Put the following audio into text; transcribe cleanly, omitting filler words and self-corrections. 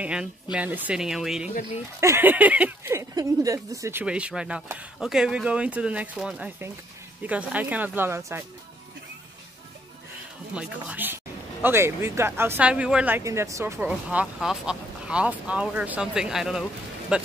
And man is sitting and waiting. Look at me. That's the situation right now. Okay, we're going to the next one, I think, because I cannot vlog outside. Oh my gosh. Okay, we got outside. We were like in that store for a half hour or something. I don't know. But